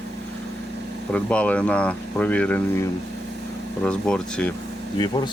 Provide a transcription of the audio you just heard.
Придбали на провіреній розборці дві.